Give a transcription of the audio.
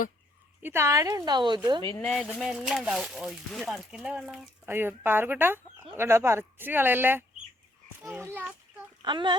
ഈ താഴെ ഉണ്ടാവോ ഇത്? പിന്നെ ഇതുമേ എല്ലാം ഉണ്ടാവും. അയ്യോ, പറിക്കില്ല വേണ. അയ്യോ പാറുക്കുട്ടാ, കണ്ടോ, പറിച്ച് കളയല്ലേ അമ്മ.